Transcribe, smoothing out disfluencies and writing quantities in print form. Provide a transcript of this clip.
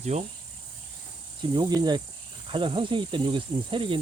지금 여기 이제 가장 형성이 때문에 여기 지금 세력이.